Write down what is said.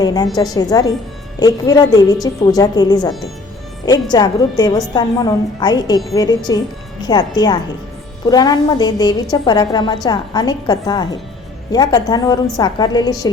लेण्यांच्या शेजारी एकविरा देवीची पूजा केली जाते. एक जागृत देवस्थान म्हणून आई एकविरेची ख्याती आहे. पुराणांमध्ये देवीच्या पराक्रमाच्या अनेक कथा आहेत. या कथांवरून साकारलेली.